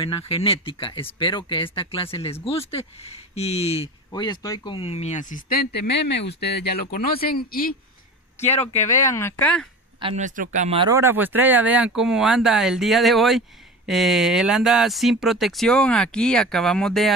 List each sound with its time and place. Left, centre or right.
0.3 s speech: centre
8.8 s speech: centre
9.9 s speech: right; by 17.1 s centre